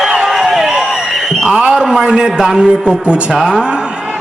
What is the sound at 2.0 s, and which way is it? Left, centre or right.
A man's voice, centre.